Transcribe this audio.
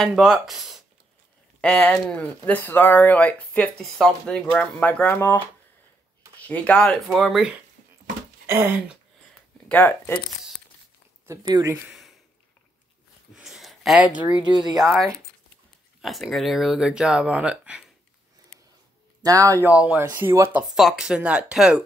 $10. And this is already like 50 something. My grandma, she got it for me. And got it's the beauty. I had to redo the eye. I think I did a really good job on it. Now y'all want to see what the fuck's in that tote.